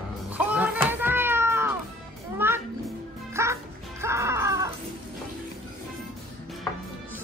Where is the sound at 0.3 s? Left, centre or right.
Centre.